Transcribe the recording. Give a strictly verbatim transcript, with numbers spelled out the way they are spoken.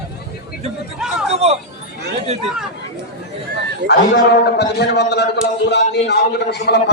ఐదో రౌండ్ పదిహేను వందల అడుగుల దూరాన్ని నాలుగు నిమిషముల.